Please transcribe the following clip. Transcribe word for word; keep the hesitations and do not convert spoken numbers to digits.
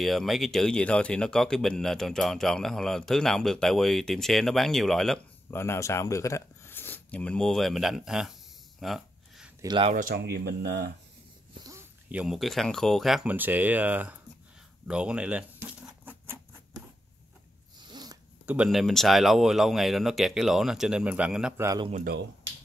Mấy cái chữ gì thôi thì nó có cái bình tròn tròn tròn đó, hoặc là thứ nào cũng được, tại vì tiệm xe nó bán nhiều loại lắm, loại nào xài cũng được hết á. Nhưng mình mua về mình đánh ha. Đó. Thì lau ra xong thì mình dùng một cái khăn khô khác, mình sẽ đổ cái này lên. Cái bình này mình xài lâu rồi, lâu ngày rồi nó kẹt cái lỗ nó, cho nên mình vặn cái nắp ra luôn mình đổ.